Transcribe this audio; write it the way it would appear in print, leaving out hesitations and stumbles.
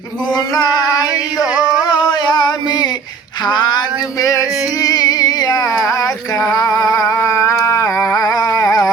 গুনাইল আমি হাত বেশি।